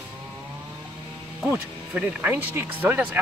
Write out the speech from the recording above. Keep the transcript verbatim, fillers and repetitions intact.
Gut, für den Einstieg soll das